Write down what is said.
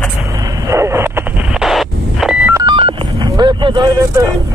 Merkez ailede.